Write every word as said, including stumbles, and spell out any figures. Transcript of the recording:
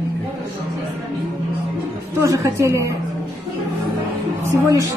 Тоже хотели всего лишь.